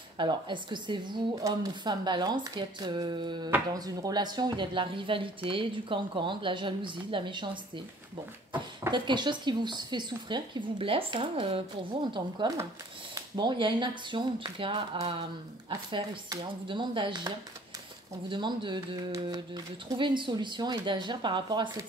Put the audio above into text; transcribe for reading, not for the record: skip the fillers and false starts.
Alors, est-ce que c'est vous, homme ou femme balance, qui êtes dans une relation où il y a de la rivalité, du cancan, de la jalousie, de la méchanceté? Bon, peut-être quelque chose qui vous fait souffrir, qui vous blesse, hein, pour vous en tant qu'homme. Bon, il y a une action en tout cas à faire ici. Hein. On vous demande d'agir. On vous demande de trouver une solution et d'agir par rapport à cette